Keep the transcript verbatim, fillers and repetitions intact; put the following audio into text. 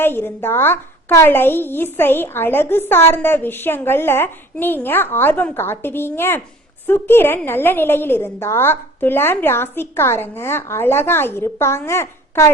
இருந்தா கலை, இசை, அழகு சார்ந்த விஷயங்கள்ல நீங்க ஆர்வம் காட்டுவீங்க. சுக்கிரன் நல்ல நிலையில் இருந்தா துலாம் ராசிக்காரங்க அழகா இருப்பாங்க.